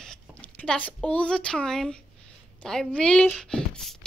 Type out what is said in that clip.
That's all the time that I really.